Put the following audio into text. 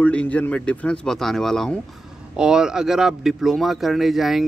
Engine में difference बताने वाला हूं। और अगर आप डिप्लोमा करने जाएंगे।